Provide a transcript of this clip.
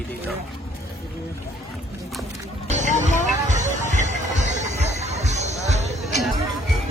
Dito.